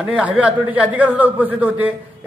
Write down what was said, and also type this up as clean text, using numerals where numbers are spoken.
आणि हायवे अथॉरिटीचे अधिकारी सुद्धा उपस्थित होते.